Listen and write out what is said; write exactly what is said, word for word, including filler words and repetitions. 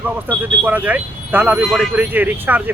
ব্যবস্থা যদি করা যায়, তাহলে আমি মনে করি যে রিক্সার যে।